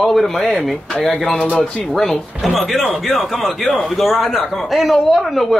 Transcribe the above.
All the way to Miami. I gotta get on the little cheap rentals. Come on, get on, get on, come on, get on. We go ride now, come on. Ain't no water nowhere.